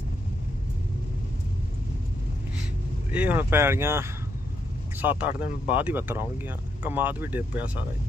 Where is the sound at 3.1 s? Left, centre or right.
Centre.